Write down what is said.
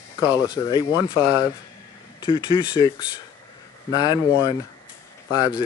Call us at 815-226-9150.